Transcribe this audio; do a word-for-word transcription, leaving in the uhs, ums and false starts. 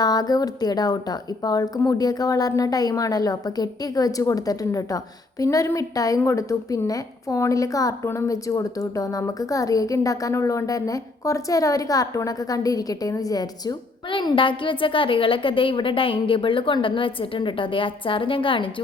ആകെ വൃത്തികേടാവും കേട്ടോ. ഇപ്പോൾ അവൾക്ക് മുടിയൊക്കെ വളരുന്ന ടൈമാണല്ലോ, അപ്പോൾ കെട്ടിയൊക്കെ വെച്ച് കൊടുത്തിട്ടുണ്ട് കേട്ടോ. പിന്നെ ഒരു മിഠായും കൊടുത്തു, പിന്നെ ഫോണിൽ കാർട്ടൂണും വെച്ച് കൊടുത്തു കേട്ടോ. നമുക്ക് കറിയൊക്കെ ഉണ്ടാക്കാനുള്ളതുകൊണ്ട് തന്നെ കുറച്ച് നേരം അവർ കാർട്ടൂണൊക്കെ കണ്ടിരിക്കട്ടെ എന്ന് വിചാരിച്ചു. നമ്മൾ ഉണ്ടാക്കി വെച്ച കറികളൊക്കെ ദേ ഇവിടെ ഡൈനിങ് ടേബിളിൽ കൊണ്ടുവന്ന് വെച്ചിട്ടുണ്ട് കേട്ടോ. അതേ അച്ചാർ ഞാൻ കാണിച്ചു.